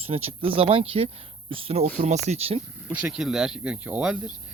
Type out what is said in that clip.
Üstüne çıktığı zaman ki üstüne oturması için bu şekilde erkeklerinki ovaldir.